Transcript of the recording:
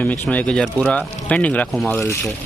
મિક્સમાં 1000 પૂરા પેન્ડિંગ રાખવામાં આવેલ છે.